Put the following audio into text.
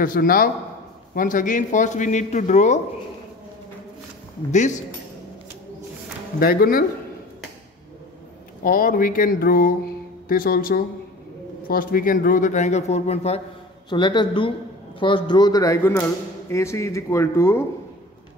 So now once again, first we need to draw this diagonal, or we can draw this also. First we can draw the triangle 4.5. So let us do first draw the diagonal. AC is equal to